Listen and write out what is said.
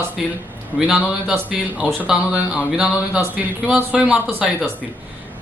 असतील, विनानोंदणीत असतील, औषध अनुदान विनानोंदणीत असतील किंवा स्वयंअर्थसहाय्यित असतील.